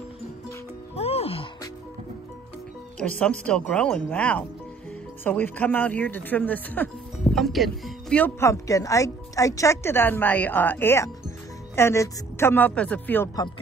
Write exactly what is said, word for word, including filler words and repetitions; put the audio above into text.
Oh, there's some still growing. Wow. So we've come out here to trim this pumpkin, field pumpkin. I, I checked it on my uh, app and it's come up as a field pumpkin.